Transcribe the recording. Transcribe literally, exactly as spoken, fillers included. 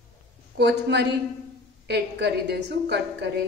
કોથમરી એડ કરી દઈશું કટ કરેલી.